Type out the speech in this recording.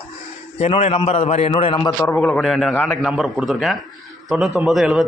என்னுடைய நம்பர், அது மாதிரி என்னுடைய நம்பர் தொடர்பு கொள்ளக்கூடிய வேண்டிய கான்டாக்ட் நம்பர் கொடுத்துருக்கேன். 99 70.